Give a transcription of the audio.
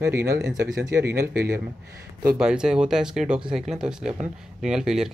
Renal insufficiency या renal failure में। तो बाइल से होता है इसके डॉक्सीसाइक्लिन, तो इसलिए अपन रीनल फेलियर।